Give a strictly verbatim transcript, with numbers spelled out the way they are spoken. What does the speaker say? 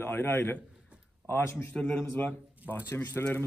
Ayrı ayrı. Ağaç müşterilerimiz var, bahçe müşterilerimiz.